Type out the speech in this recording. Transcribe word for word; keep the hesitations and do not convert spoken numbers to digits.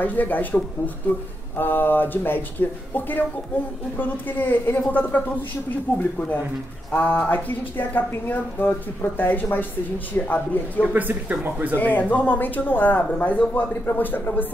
Mais legais que eu curto uh, de Magic, porque ele é um, um, um produto que ele, ele é voltado para todos os tipos de público, né? Uhum. Uh, aqui a gente tem a capinha uh, que protege, mas se a gente abrir aqui... Eu, eu percebi que tem alguma coisa é, dentro. Normalmente eu não abro, mas eu vou abrir para mostrar para vocês.